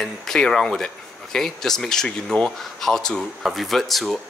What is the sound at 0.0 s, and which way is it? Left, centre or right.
Speech, centre.